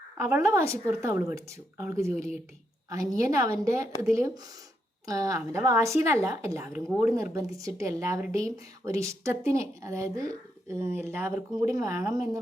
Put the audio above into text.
അവളുടെ വാശിപ്പുറത്ത് അവൾ പഠിച്ചു, അവൾക്ക് ജോലി കിട്ടി. അനിയൻ അവന്റെ ഇതിൽ അവന്റെ വാശിന്നല്ല, എല്ലാവരും കൂടി നിർബന്ധിച്ചിട്ട് എല്ലാവരുടെയും ഒരിഷ്ടത്തിന്, അതായത് എല്ലാവർക്കും കൂടി വേണം.